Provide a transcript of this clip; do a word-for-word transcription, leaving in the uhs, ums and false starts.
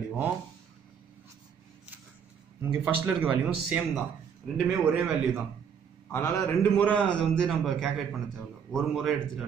வேல்யூவும் இங்கே ஃபர்ஸ்ட்டில் இருக்க வேல்யூவும் சேம் தான், ரெண்டுமே ஒரே வேல்யூ தான். அதனால் ரெண்டு முறை அதை வந்து நம்ம கேல்குலேட் பண்ண தேவையில்ல, ஒரு முறை எடுத்துட்டாலே.